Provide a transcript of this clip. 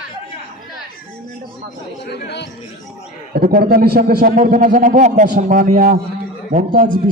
একটু করতালির সঙ্গে সম্বর্ধনা জানাবো আমরা সম্মানীয়া মমতাজ।